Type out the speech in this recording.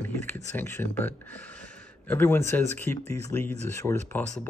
Heathkit sanctioned, but everyone says keep these leads as short as possible.